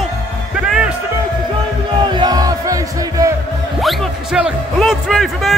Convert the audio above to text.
De eerste mensen zijn er al. Ja, feestlieden. Het wordt gezellig. Loopt u even mee.